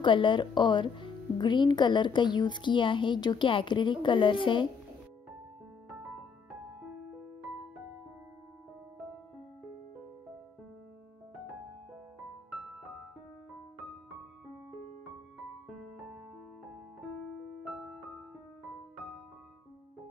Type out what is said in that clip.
Colour और green colour का use किया है जो कि एक्रिलिक कलर्स है।